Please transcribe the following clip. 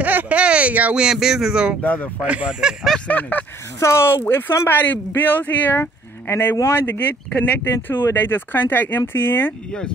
Hey, y'all, we in business. Oh. That's a fiber there. I've seen it. So if somebody builds here and they want to get connected to it, they just contact MTN? Yes.